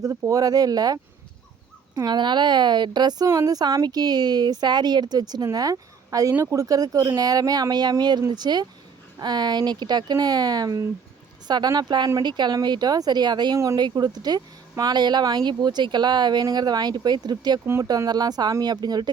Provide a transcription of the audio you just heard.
போகிறதே இல்லை. அதனால் ட்ரெஸ்ஸும் வந்து சாமிக்கு சேரீ எடுத்து வச்சுருந்தேன். அது இன்னும் கொடுக்கறதுக்கு ஒரு நேரமே அமையாமையே இருந்துச்சு. இன்றைக்கி டக்குன்னு சடனாக பிளான் பண்ணி கிளம்பிட்டோம். சரி, அதையும் கொண்டு போய் கொடுத்துட்டு மாலையெல்லாம் வாங்கி பூஜைக்கெல்லாம் வேணுங்கிறத வாங்கிட்டு போய் திருப்தியாக கும்பிட்டு வந்துடலாம் சாமி அப்படின்னு சொல்லிட்டு.